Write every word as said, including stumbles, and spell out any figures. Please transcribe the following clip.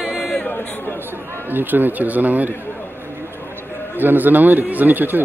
Yincomekere, zana nkwereke. Zana, zana nkwereke, zana icyo cyo.